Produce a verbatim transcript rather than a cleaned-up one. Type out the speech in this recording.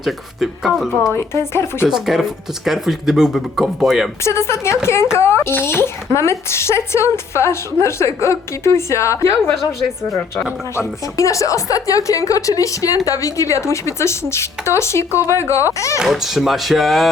Jak w tym kapeluszu. Cowboy. To jest kerfuś cowboy. To jest, kerf, to jest kerfuś, gdy byłbym kowbojem. Przedostatnie okienko! I mamy trzecią twarz naszego kitusia. Ja uważam, że jest urocza. Dobra, ładne są. I nasze ostatnie okienko, czyli święta, Wigilia. To musi być coś sztosikowego. Otrzyma się.